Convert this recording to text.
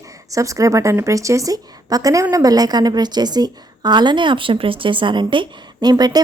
subscribe బటన్ని press చేసి పక్కనే ఉన్న బెల్ ఐకాన్ని ప్రెస్ చేసి ఆల్ అనే ఆప్షన్ ప్రెస్ చేశారంటే నేను పెట్టే